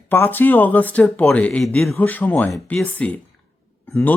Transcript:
5ই অগস্টের পরে এই দীর্ঘ সময়ে পিএসসি।